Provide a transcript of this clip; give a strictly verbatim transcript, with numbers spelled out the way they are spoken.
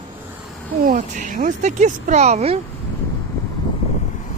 От, ось такі справи.